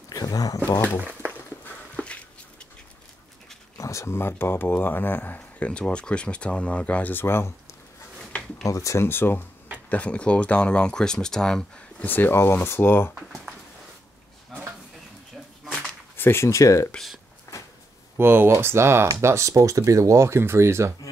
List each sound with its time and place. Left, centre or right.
0.1 s a sound: left
0.9 s speech: centre
2.0 s a sound: centre
3.7 s speech: left
5.7 s speech: centre; by 7.5 s left
8.6 s speech: left
9.0 s speech: left
9.8 s speech: centre
12.0 s speech: left
16.2 s speech: left
17.5 s a sound: left
18.1 s speech: right